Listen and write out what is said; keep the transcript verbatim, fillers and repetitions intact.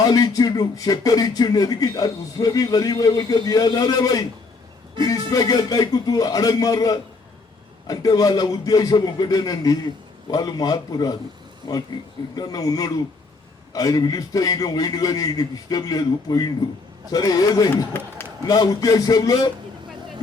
పాలు ఇచ్చిండు, చక్కెర ఇచ్చిండు. ఎందుకు? उसमें भी गरीब है बोल के दिया ना रे भाई, फिर इसमें क्या कहीं को तू అడగ మారరా అంటే వాళ్ళ ఉద్దేశం ఒకటేనండి, వాళ్ళు మార్పు రాదు. మాకు కృష్ణన్న ఉన్నాడు, ఆయన పిలిస్తే ఈయన పోయిండు, కానీ ఈయనకి ఇష్టం లేదు, పోయిండు. సరే, ఏదైనా నా ఉద్దేశంలో.